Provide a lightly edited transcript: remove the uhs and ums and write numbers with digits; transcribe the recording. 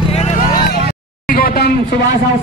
Gautam Subhash.